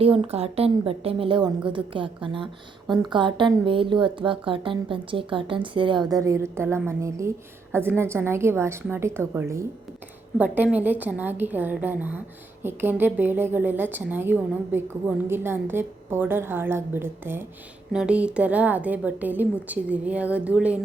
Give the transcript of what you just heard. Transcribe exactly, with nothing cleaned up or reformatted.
ಒಂದು ಕಾಟನ್ ಬಟ್ಟೆ ಮೇಲೆ ಒಣಗೋದಕ್ಕೆ ಹಾಕೋಣ. ಒಂದು ಕಾಟನ್ ವೇಲು ಅಥವಾ ಕಾಟನ್ ಪಂಚೆ, ಕಾಟನ್ ಸೀರೆ ಯಾವ್ದಾದ್ರು ಇರುತ್ತಲ್ಲ ಮನೇಲಿ, ಅದನ್ನು ಚೆನ್ನಾಗಿ ವಾಶ್ ಮಾಡಿ ತಗೊಳ್ಳಿ. ಬಟ್ಟೆ ಮೇಲೆ ಚೆನ್ನಾಗಿ ಹರಡೋಣ, ಏಕೆಂದರೆ ಬೇಳೆಗಳೆಲ್ಲ ಚೆನ್ನಾಗಿ ಒಣಗಬೇಕು. ಒಣಗಿಲ್ಲ ಅಂದರೆ ಪೌಡರ್ ಹಾಳಾಗಿಬಿಡುತ್ತೆ. ನೋಡಿ, ಈ ಥರ ಅದೇ ಬಟ್ಟೆಯಲ್ಲಿ ಮುಚ್ಚಿದ್ದೀವಿ. ಆಗ ಧೂಳೇನು.